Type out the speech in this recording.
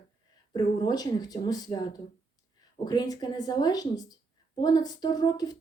приурочених цьому святу. Українська незалежність понад 100 років.